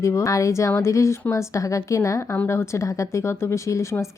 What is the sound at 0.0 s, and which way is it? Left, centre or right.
Speech, left.